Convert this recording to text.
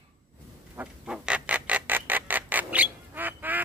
(no speech)